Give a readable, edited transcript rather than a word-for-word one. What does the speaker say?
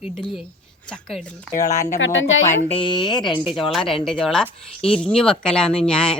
ഇഡ്ഡലിയായി, ചക്ക ഇഡ്ഡലി. ചോള എന്റെ മോക്ക് പണ്ടേ രണ്ട് ചോള രണ്ട് ചോള ഇരിഞ്ഞു വെക്കലാന്ന് ഞാൻ.